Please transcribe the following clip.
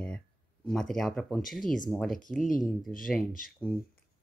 Um material para pontilismo, olha que lindo, gente, com